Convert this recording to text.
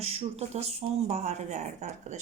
Şurada da sonbaharı verdi arkadaşlar.